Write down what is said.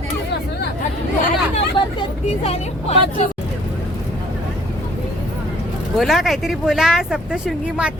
Number 33 आणि बोला, काहीतरी बोला. सप्तशृंगी माता.